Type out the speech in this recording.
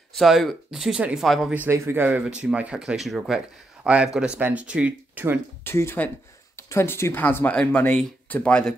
So the 275, obviously, if we go over to my calculations real quick, I have got to spend £22 of my own money to buy the